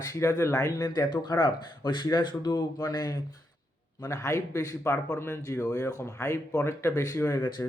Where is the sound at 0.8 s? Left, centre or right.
Left.